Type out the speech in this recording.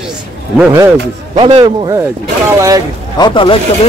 Irmão Regis. Valeu, irmão Regis. Alto Alegre. Alto Alegre também.